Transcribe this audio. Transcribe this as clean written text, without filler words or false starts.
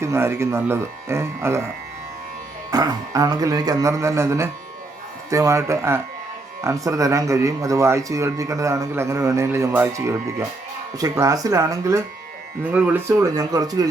ായിരിക്കും നല്ലത്. അത് ആണെങ്കിൽ എനിക്ക് അന്നേരം തന്നെ അതിന് കൃത്യമായിട്ട് ആൻസർ തരാൻ കഴിയും. അത് വായിച്ച് കേൾപ്പിക്കേണ്ടതാണെങ്കിൽ അങ്ങനെ വേണമെങ്കിൽ ഞാൻ വായിച്ച് കേൾപ്പിക്കാം. പക്ഷേ ക്ലാസ്സിലാണെങ്കിൽ നിങ്ങൾ വിളിച്ചോളൂ, ഞാൻ കുറച്ച്.